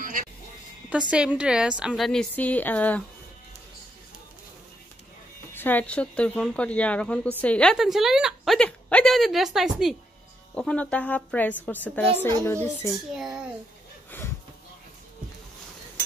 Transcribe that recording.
তো same dress আমরা নিছি 60-70 পাউন্ড করিয়া, আর অখন সেল, এ, টেনশন লাগে না, ওই দে, ওই দে, ওই দে, ড্রেস নাইস নি। ওখানো তা হাফ প্রাইস করছে, তারা সেলও দিছে।